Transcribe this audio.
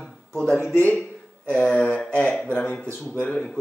Podalydès è veramente super in